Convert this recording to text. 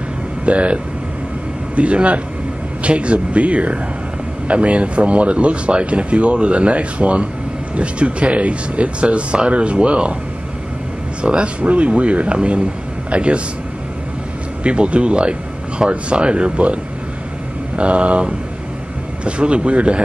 That these are not kegs of beer. I mean, from what it looks like, and if you go to the next one, there's two kegs. It says cider as well. So that's really weird. I mean, I guess people do like hard cider, but that's really weird to have.